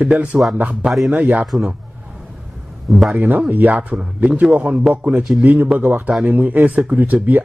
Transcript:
Dellusiwaat ndax bari na, yaatu na, bari na, yaatu na. Liñ ci waxoon bokk na ci lii ñu bëgg a waxtaane, muy insécurité bi.